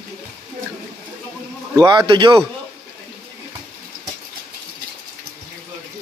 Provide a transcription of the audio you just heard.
27.